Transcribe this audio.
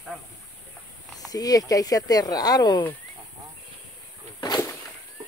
Sí, es que ahí se aterraron.